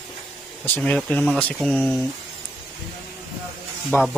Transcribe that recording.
Kasi mahirap din naman kasi kung baba.